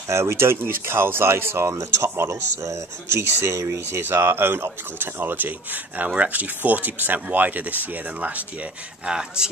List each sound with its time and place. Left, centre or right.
0.1 s speech: right
4.0 s speech: right
9.0 s speech: centre